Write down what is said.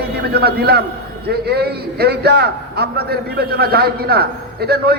বিবেচনা দিলাম যে এইটা আপনাদের বিবেচনা যায় কিনা। এটা।